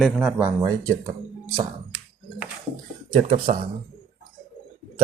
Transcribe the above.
เลขรหัสวางไว้7กับ3 7กับ3